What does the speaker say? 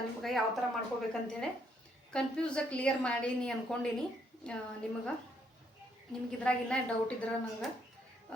ನಿಮ್ಗೆ ಯಾವ ಥರ ಮಾಡ್ಕೋಬೇಕಂತೇಳಿ ಕನ್ಫ್ಯೂಸ ಕ್ಲಿಯರ್ ಮಾಡೀನಿ ಅನ್ಕೊಂಡೀನಿ. ನಿಮ್ಗೆ ಇದ್ರಾಗ ಇನ್ನೂ ಡೌಟ್ ಇದ್ರೆ ನಂಗೆ.